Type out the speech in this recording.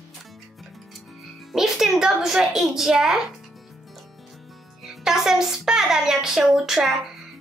Mi w tym dobrze idzie. Czasem spadam, jak się uczę.